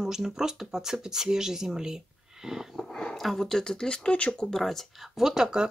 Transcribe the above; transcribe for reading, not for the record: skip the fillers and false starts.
Можно просто подсыпать свежей земли. А вот этот листочек убрать. Вот такая.